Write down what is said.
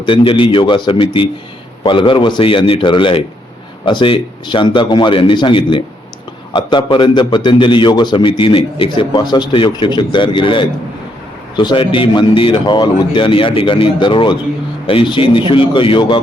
पतंजली योगा समिती पालघर वसई यांनी ठरवले आहे, असे शांताकुमार यांनी सांगितले. आत्तापर्यंत पतंजली योग समितीने 165 योग शिक्षक तयार केलेले आहेत. सोसायटी, मंदिर, हॉल, उद्यान या ठिकाणी दररोज 80 निशुल्क योगा.